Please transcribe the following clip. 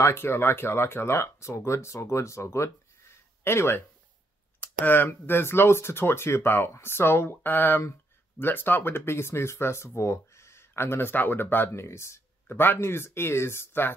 Like it, I like it, I like it a lot. It's all good, it's all good, it's all good. Anyway, there's loads to talk to you about. So let's start with the biggest news first of all. I'm going to start with the bad news. The bad news is that